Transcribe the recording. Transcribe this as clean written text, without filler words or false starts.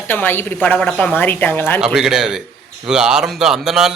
கஷ்டமாகி இப்படி படபடப்பா மாறிட்டாங்களான்னு. அப்படி கிடையாது. இவங்க ஆரம்பம் அந்த நாள்.